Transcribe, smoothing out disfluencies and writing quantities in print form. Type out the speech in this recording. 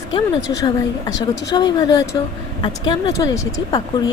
কেমন আছো সবাই? আশা করছি সবাই ভালো আছো। আজকে আমরা চলে এসেছি পাকুড়িয়া।